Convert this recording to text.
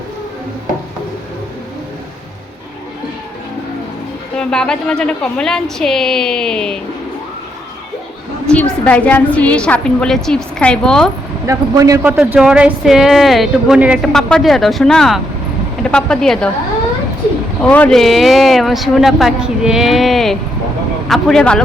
তোমার বাবা তোমার জন্য কমলা আনছে। চিপস ভাইজা আনছি, সাপিন বলে চিপস খাইবো। দেখো বোনের কত জ্বর এসে, একটু বোনের একটা পাপ্পা দিয়ে দাও শোনা, একটা পাপ্পা দিয়ে দাও। ও রে আমার সোনা পাখি রে, আপুরে ভালো।